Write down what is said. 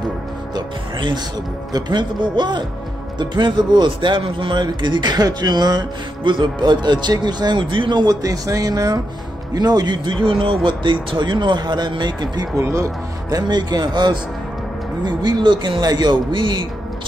The principle. The principle what? The principle of stabbing somebody because he cut your line with a chicken sandwich. Do you know what they saying now? Do you know what they tell? You know how that making people look? That making us, we looking like, yo, we